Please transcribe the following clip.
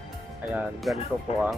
Ayan, ganito po ang